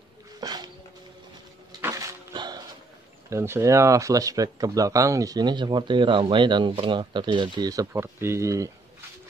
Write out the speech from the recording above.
Dan saya flashback ke belakang, di sini seperti ramai dan pernah terjadi seperti.